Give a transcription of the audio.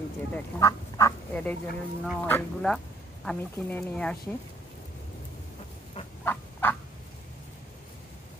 এই যে দেখেন, এর জন্য এইগুলা আমি কিনে নিয়ে আসি।